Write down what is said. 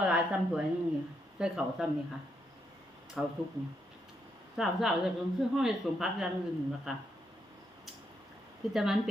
หลายซ้ำถ้วยนึงนี่ใส่ข้าวซ้ำนี่ค่ะ ข้าวสุกนี่ ซาวๆ แล้วก็คือเฮาเฮ็ดส้มผักอย่างอื่นนี่ล่ะค่ะ คือแต่มัน